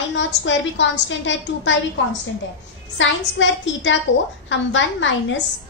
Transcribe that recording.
Naught square भी constant है, 2 पाई भी कांस्टेंट है। Sine square theta को हम 1 माइनस।